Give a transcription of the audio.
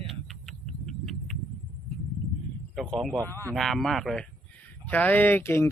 เจ้าของบอกงามมากเลย ใช้กิ่ง